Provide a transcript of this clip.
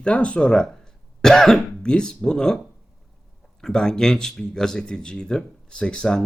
Sonra biz bunu, ben genç bir gazeteciydim. 80'li.